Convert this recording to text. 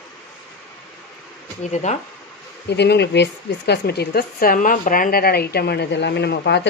இதுதான். இதுவுமே உங்களுக்கு விஸ்காஸ் மெட்டீரியல் தான். செம்ம பிராண்டட் ஐட்டம் இது எல்லாமே நம்ம பார்த்து.